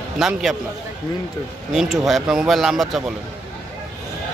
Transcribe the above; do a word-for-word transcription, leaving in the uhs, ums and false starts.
নাম কি আপনার? মিন্টু। মিন্টু ভাই, আপনার মোবাইল নাম্বারটা বলেন।